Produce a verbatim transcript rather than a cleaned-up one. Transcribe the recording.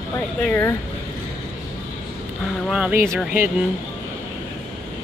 Right there. I don't know why these are hidden.